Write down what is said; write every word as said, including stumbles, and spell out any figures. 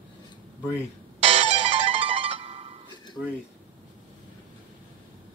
Breathe. Breathe.